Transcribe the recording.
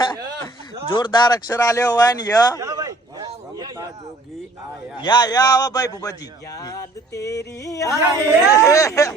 જોરદાર અક્ષર આલ્યો હોય ને ય. યા યા આવા ભાઈ ભૂપતજી. યાદ તેરી.